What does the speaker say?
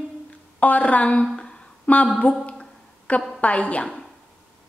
Orang mabuk kepayang.